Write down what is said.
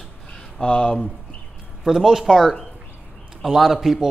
For the most part, a lot of people